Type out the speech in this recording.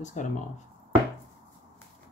Just cut them off.